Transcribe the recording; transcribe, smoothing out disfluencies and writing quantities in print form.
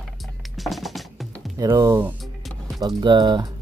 Pero pag